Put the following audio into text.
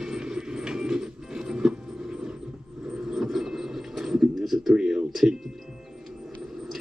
That's a 3LT.